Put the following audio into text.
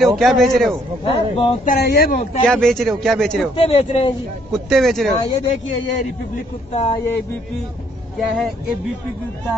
क्या बेच रहे हो? भौंकता है ये, भौंकता। क्या बेच रहे हो? क्या बेच रहे हो? कुत्ते बेच रहे हैं जी। कुत्ते बेच रहे हो? हाँ, ये देखिए, ये रिपब्लिक कुत्ता, ये बीपी क्या है, ये बीपी कुत्ता।